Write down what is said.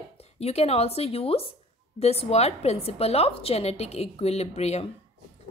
You can also use this word, principle of genetic equilibrium.